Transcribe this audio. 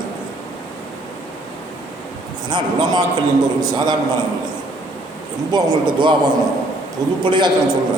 ஆனால் உலமாக்கள் என்பவர்கள் சாதாரணமானவர்கள் இல்லை. ரொம்ப அவங்கள்ட்ட துவா வாங்கணும். பொதுப்படையாக நான் சொல்கிறேன்.